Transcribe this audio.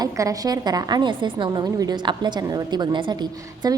Like करा, share करा आणि असेच नवनवीन व्हिडिओज आपल्या चॅनलवरती बघण्यासाठी. चवी.